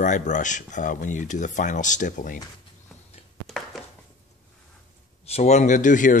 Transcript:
Dry brush when you do the final stippling. So what I'm going to do here